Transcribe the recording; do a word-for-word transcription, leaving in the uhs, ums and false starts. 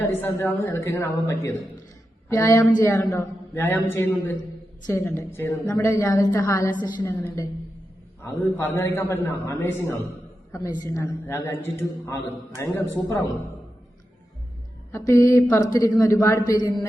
അടിസ്ഥാനത്തിലാണ് എനിക്ക് ഇങ്ങനെ ആവാൻ പറ്റിയത്. വ്യായാമം ചെയ്യാറുണ്ടോ? വ്യായാമം ചെയ്യുന്നുണ്ട്. ചെയ്യുന്നുണ്ട്. ചെയ്യുന്നുണ്ട്. നമ്മുടെ രാവിലത്തെ ഹാല സെഷൻ എങ്ങനെയുണ്ട്? അത് പറഞ്ഞറിയിക്കാൻ പറ്റില്ല, അമേസിംഗ് ആണ്. അമേസിംഗ് ആണ്. രാവിലെ അഞ്ച് ടു ആറ് ഭയങ്കര സൂപ്പറാണ്. അപ്പൊ ഈ പുറത്തിരിക്കുന്ന ഒരുപാട് പേര് ഇന്ന്.